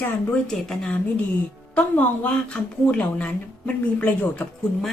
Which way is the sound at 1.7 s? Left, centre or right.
Centre.